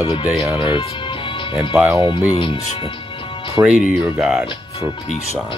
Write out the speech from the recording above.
Another day on earth, and by all means, pray to your God for peace on